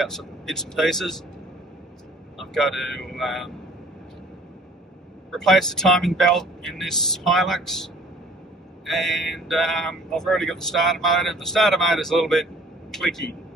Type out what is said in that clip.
Some bits and pieces. I've got to replace the timing belt in this Hylux, and I've already got the starter motor. The starter motor is a little bit clicky.